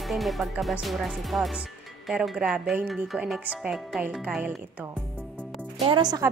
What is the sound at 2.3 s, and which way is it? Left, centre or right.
Speech, centre.